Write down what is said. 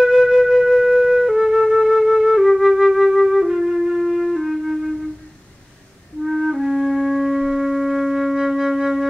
(no speech)